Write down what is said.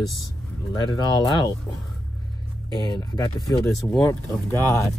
Just let it all out. And I got to feel this warmth of God.